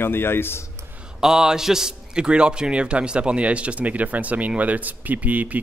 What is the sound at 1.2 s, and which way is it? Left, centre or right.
A man's voice, centre.